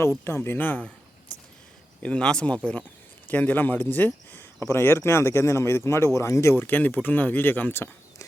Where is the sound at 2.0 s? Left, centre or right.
Centre; by 6.6 s left.